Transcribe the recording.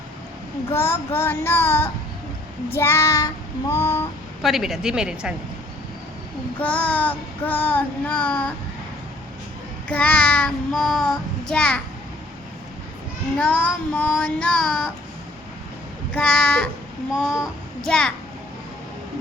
ગ ગ ન જા મ. ફરી બેટા, ધીમે રહીને, શાંતિ. ગ ગ ન ઘા મ જા, ન મ ન ઘા મ જા.